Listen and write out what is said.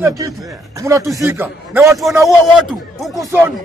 Kitu mnatusika na watu wanaua watu huko Sondu.